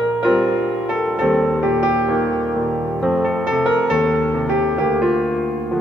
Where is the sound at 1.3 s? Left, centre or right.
Centre.